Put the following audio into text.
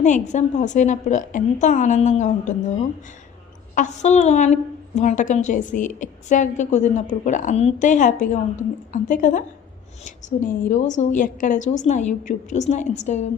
Exam pass అయినప్పుడు ఎంత ఆనందంగా ఉంటుందో, అస్సలు రాని వంటకం చేసి ఎగ్జాక్ట్గా కుదిరినప్పుడు కూడా అంతే హ్యాపీగా ఉంటుంది, అంతే కదా. సో నేను ఈరోజు ఎక్కడ చూసినా, యూట్యూబ్ చూసినా, ఇన్స్టాగ్రామ్.